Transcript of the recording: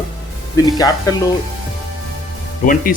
దీని క్యాపిటల్లో 20.